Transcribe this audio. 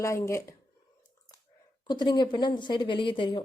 இங்கே குத்துனீங்க அப்படின்னா அந்த சைடு வெளியே தெரியும்.